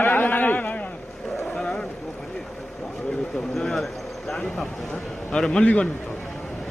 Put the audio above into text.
అరే మళ్ళీ.